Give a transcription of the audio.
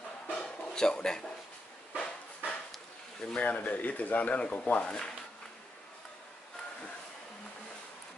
Chậu đẹp. Cái me này để ít thời gian nữa là có quả đấy.